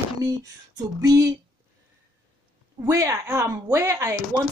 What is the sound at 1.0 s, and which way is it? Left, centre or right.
Speech, right.